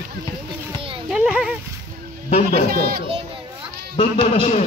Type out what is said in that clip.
Bindo. Bindo Bashir.